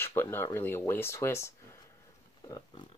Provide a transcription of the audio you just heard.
But not really a waist twist.